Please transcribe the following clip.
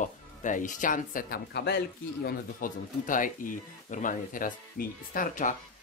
tej ściance tam kabelki i one wychodzą tutaj i normalnie teraz mi starcza.